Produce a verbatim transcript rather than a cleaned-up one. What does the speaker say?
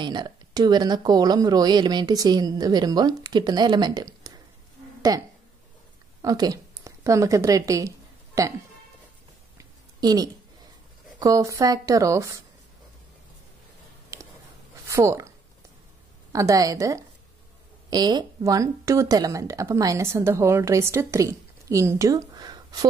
Minor two വരുന്ന column റോയെ eliminate ചെയ്യുന്നത് വരുമ്പോൾ കിട്ടുന്ന element ten. Okay, അപ്പോൾ നമുക്ക് എത്ര കിട്ടി? ടെൻ. ഇനി cofactor of four, അതായത് A one tooth element, അപ്പം minus one the whole raise to three into.